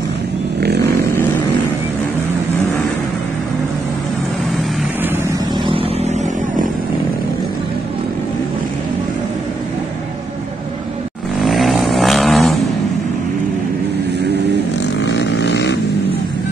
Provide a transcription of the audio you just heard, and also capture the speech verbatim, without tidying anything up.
(no speech)